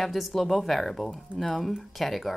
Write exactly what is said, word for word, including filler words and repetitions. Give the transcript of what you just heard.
Have this global variable, num category.